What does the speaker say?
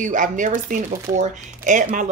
I've never seen it before at my